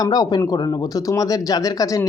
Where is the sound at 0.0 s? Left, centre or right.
Left.